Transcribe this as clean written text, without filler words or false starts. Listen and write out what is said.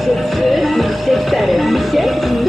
Trzy, misie cztery, misie.